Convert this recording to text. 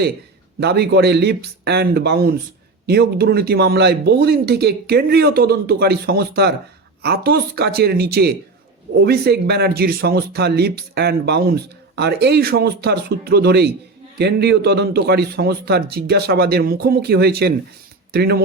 দাবি করে lips and bounds. নিয়োগ দুর্নীতি মামলায় বহুদিন থেকে কেন্দ্রীয় তদন্তকারী সংস্থার আতস কাচের নিচে অভিষেক ব্যানার্জির সংস্থা lips and bounds. আর এই সংস্থার সূত্র ধরেই কেন্দ্রীয় তদন্তকারী সংস্থার জিজ্ঞাসাবাদের মুখোমুখি হয়েছেন তৃণমূল।